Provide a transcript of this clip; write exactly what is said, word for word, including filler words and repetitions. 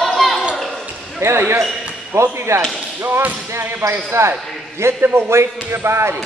Haley, you're, both of you guys, your arms are down here by your side. Get them away from your body.